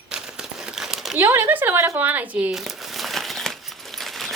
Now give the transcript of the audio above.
एवढे कशाला वडापाव आणायचे?